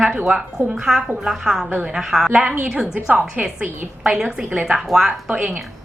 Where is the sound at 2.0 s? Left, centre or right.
Centre.